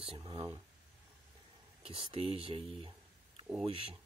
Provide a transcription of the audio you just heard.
Irmãos, que esteja aí hoje.